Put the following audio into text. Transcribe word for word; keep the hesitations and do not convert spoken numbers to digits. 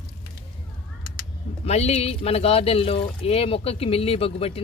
మళ్ళీ మన గార్డెన్లో ఏ మొక్కకి మిల్లీ బగ్గు పట్టినా.